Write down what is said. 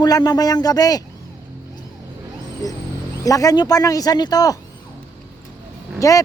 Ulan mamayang gabi. Lagyan nyo pa ng isa nito. Jeff.